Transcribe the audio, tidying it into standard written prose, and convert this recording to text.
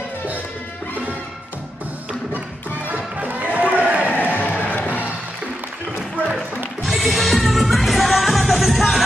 Too fresh.